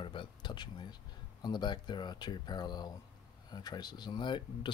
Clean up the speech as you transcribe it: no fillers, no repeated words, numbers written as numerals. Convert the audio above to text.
About touching these. On the back there are two parallel traces, and they